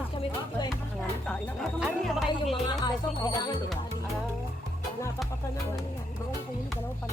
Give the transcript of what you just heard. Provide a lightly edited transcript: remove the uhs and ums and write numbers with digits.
Kami dito eh. Ano ba kayo yung mga aso? Kailangan itali. Napapapanawan nila.